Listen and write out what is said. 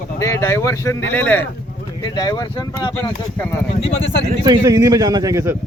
ते डायव्हर्शन दिलेले आहे, ते डायव्हर्शन पण आपण असंच करणार आहे. सर, हिंदी में जानना चाहेंगे सर.